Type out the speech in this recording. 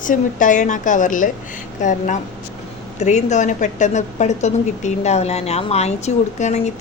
മിഠായിയാണ് ആ കവറിൽ. കാരണം ഇത്രയും തോനെ പെട്ടെന്ന് ഇപ്പം അടുത്തൊന്നും കിട്ടിയിട്ടുണ്ടാവില്ല. ഞാൻ വാങ്ങിച്ച് കൊടുക്കുകയാണെങ്കിൽ.